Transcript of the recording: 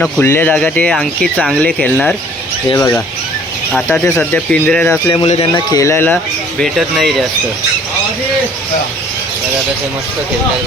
खुल्या जागा ते आणखी चांगले खेळणार. हे बघा, आता ते सध्या पिंजऱ्यात असल्यामुळे त्यांना खेळायला भेटत नाही जास्त. बघा कसे मस्त खेळतात.